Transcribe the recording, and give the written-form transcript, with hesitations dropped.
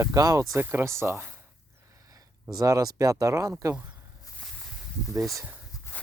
Така оце краса. Зараз 5 ранку. Десь.